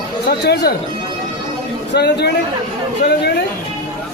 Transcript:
Sir చూడండి sir, sir ఇలా చూడండి సార్, ఇలా చూడండి.